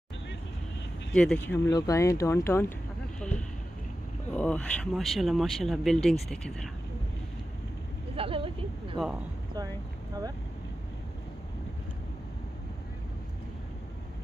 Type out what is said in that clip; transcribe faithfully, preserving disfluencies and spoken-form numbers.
ये देखिए, हम लोग आए हैं डाउनटाउन और माशाल्लाह माशाल्लाह बिल्डिंग्स देखें ज़रा। Is that Lily? No. वाह। Sorry. A ver.